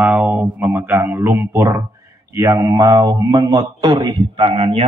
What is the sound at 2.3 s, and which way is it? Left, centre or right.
A man's voice, centre.